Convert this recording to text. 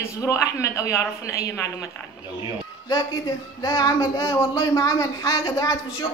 يظهروا أحمد أو يعرفون اي معلومات عنه. لا كده، لا عمل إيه، والله ما عمل حاجة، ده قاعد في شغل.